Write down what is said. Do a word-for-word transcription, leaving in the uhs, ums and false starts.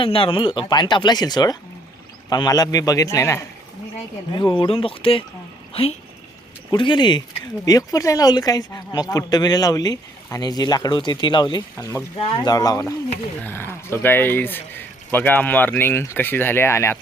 Normal पाणी तापलं असेल सोड, पण मला मी बघितलं नाही ना. मी काय केलं? मी ओढून बघतोय, हई कुठे गेली? एक पण नाही लावलं काय. मग पुट्ट बिले लावली आणि जी लाकडं होती ती लावली आणि मग जाळ लावला. सो गाईज, बघा मॉर्निंग कशी झाली आणि.